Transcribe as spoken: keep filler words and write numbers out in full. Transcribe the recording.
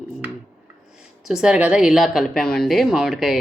చూసారు కదా, ఇలా కలిపామండి మామిడికాయ.